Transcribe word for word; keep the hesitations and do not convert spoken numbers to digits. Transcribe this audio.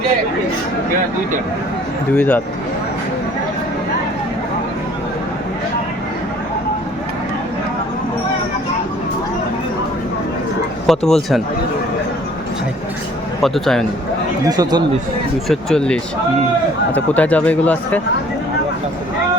দুই দাঁত। কত বলছেন? কত চাই উনি? দুশো চল্লিশ। দুশো চল্লিশ। আচ্ছা, কোথায় যাবে এগুলো আজকে?